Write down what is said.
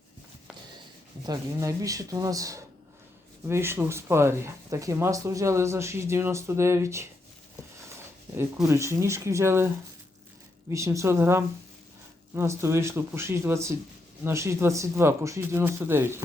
І так, і найбільше то у нас вийшло в спарі. Таке масло взяли за 6,99. Курячі ніжки взяли 800 грам. У нас то вийшло по 6,20, на 6,22, по 6,99.